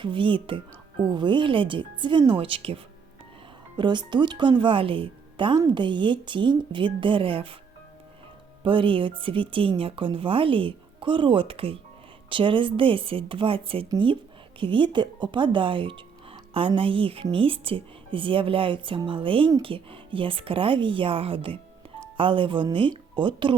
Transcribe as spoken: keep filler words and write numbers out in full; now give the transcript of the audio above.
Квіти у вигляді дзвіночків. Ростуть конвалії там, де є тінь від дерев. Період цвітіння конвалії короткий. Через десять-двадцять днів квіти опадають, а на їх місці з'являються маленькі яскраві ягоди. Але вони отруйні.